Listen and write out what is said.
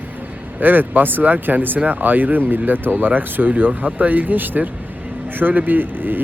Evet, Basklar kendisine ayrı millet olarak söylüyor. Hatta ilginçtir. Şöyle bir